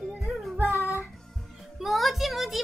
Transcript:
うわもじもじ。